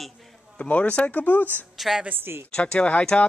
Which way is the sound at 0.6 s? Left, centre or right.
Left.